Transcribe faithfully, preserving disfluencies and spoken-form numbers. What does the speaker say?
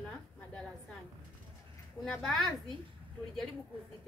Na madarasani. Kuna baadhi tulijaribu kuzi.